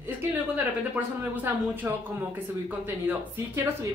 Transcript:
Es que luego de repente por eso no me gusta mucho como que subir contenido. Sí quiero subir.